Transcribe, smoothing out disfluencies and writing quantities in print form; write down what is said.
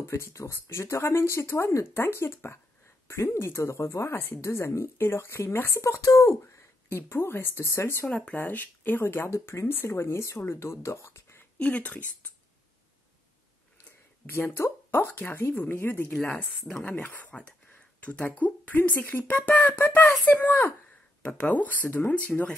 Petit ours, je te ramène chez toi, ne t'inquiète pas. Plume dit au revoir à ses deux amis et leur crie « Merci pour tout !» Hippo reste seul sur la plage et regarde Plume s'éloigner sur le dos d'Orque. Il est triste. Bientôt, Orque arrive au milieu des glaces dans la mer froide. Tout à coup, Plume s'écrie « Papa, papa, c'est moi !» Papa ours se demande s'il n'aurait